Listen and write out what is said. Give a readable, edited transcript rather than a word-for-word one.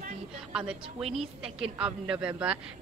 On the 22nd of November.